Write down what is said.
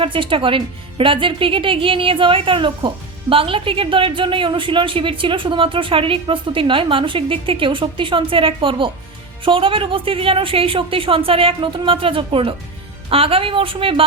চেষ্টা করেন। রাজ্যের ক্রিকেট এগিয়ে নিয়ে যাওয়াই তার লক্ষ্য। বাংলা ক্রিকেট দলের জন্য এই অনুশীলন শিবির ছিল শুধুমাত্র শারীরিক প্রস্তুতি নয়, মানসিক দিক থেকেও শক্তি সঞ্চয়ের এক পর্ব। সৌরভের উপস্থিতি যেন সেই শক্তি সঞ্চারে এক নতুন মাত্রা যোগ করল। আগামী মরশুমে।